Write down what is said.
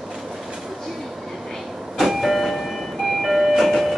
ご注意ください。